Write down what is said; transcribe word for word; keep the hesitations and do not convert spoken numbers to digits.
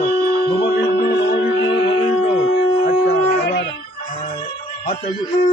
নম বিষ্ণু নম বিষ্ণু নম বিষ্ণু। আচ্ছা, এবার আহ, হাত।